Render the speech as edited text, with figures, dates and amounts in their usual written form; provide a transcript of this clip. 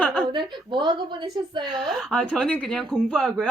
오늘 뭐 하고 보내셨어요? 아, 저는 그냥 공부하고요.